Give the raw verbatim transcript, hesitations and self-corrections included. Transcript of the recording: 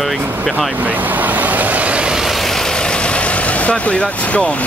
Going behind me. Sadly, that's gone.